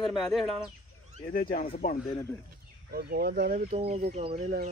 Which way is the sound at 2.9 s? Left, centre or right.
Right.